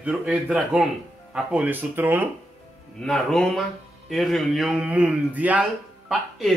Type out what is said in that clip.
E dragon a pone su trono na Roma, e reunion mundial pa.